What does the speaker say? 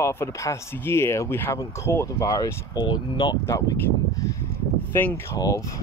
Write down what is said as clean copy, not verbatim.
For the past year, we haven't caught the virus, or not that we can think of.